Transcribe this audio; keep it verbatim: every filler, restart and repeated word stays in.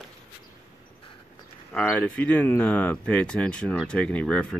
Alright, if you didn't uh, pay attention or take any reference